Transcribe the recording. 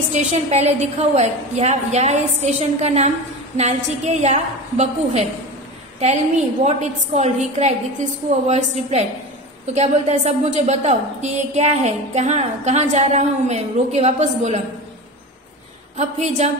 Station पहले दिखा हुआ है, या इस स्टेशन का नाम नालचिक है या बकू है। Tell me what it's called, he cried. Ithiskhu a voice replied. तो क्या बोलता है, सब मुझे बताओ कि ये क्या है, कहाँ कहाँ जा रहा हूँ मैं, रोके वापस बोला। Up he jump.